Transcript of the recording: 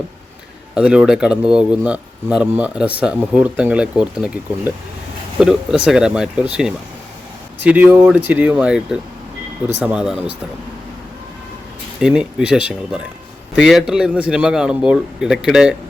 അതിലൂടെ കടന്നു പോകുന്ന നർമ്മ രസ മുഹൂർത്തങ്ങളെ കോർത്തിണക്കിക്കൊണ്ട് ഒരു രസകരമായിട്ടുള്ളൊരു സിനിമ. ചിരിയോട് ചിരിയുമായിട്ട് ഒരു സമാധാന പുസ്തകം. ഇനി വിശേഷങ്ങൾ പറയാം. തിയേറ്ററിലിരുന്ന് സിനിമ കാണുമ്പോൾ ഇടയ്ക്കിടെ